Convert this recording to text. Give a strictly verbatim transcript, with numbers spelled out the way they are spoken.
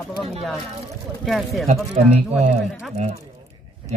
แล้วก็มียา แก้เสีย ครับตอนนี้ก็นะ